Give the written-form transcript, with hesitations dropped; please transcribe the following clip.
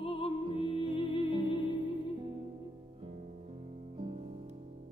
Me.